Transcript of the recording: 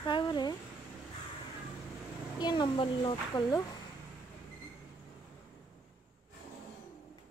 ତାପରେ ଇଏ number note କଲୁ।